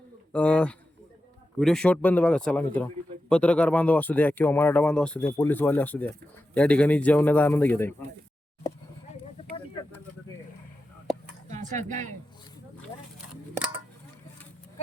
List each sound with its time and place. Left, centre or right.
0.3 s speech: centre
11.5 s speech: right